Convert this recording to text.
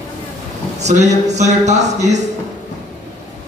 So your task is.